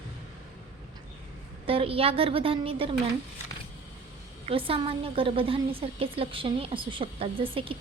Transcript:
तर या गर्भधारणेदरम्यान असामान्य गर्भधारणेसारखेच लक्षणे असू शकतात, जसे की.